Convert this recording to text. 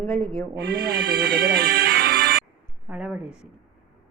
ತಿಂಗಳಿಗೆ ಒಮ್ಮೆಯಾದರೂ ಬದಲಾಯಿಸಿ. ಅಳವಡಿಸಿ.